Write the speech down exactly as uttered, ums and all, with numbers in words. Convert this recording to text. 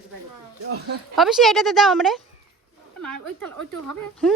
অবশ্যই এটাতে দাও আমরা। না, ওইটা ওইটা হবে।